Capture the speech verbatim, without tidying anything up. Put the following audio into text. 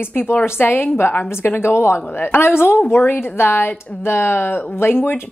People are saying, but I'm just gonna go along with it. And I was a little worried that the language